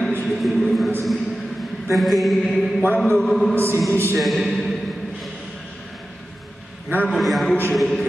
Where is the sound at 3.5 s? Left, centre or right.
Right.